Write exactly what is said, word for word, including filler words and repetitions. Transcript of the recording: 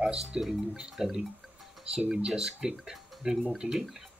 Us to remove the link. So we just click remove link.